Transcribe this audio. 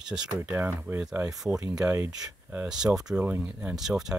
Just screwed down with a 14 gauge self-drilling and self-tapping.